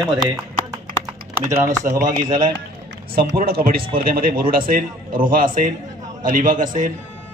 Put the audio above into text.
मध्ये मित्रांनो सहभागी झालाय. संपूर्ण कबड्डी स्पर्धेमध्ये मुरुड असेल, रोहा असेल, अलिबाग असेल.